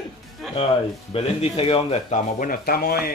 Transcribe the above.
Ay, Belén dice que dónde estamos. Bueno, estamos en...